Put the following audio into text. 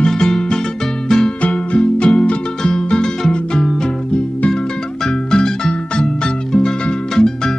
(no speech)